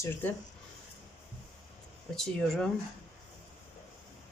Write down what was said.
Açıyorum.